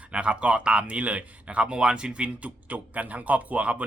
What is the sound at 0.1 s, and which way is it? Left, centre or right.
Speech, right.